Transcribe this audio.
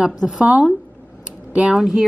Up the phone. Down here.